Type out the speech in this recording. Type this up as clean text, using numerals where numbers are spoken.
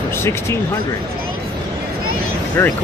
For $1,600. Very cool.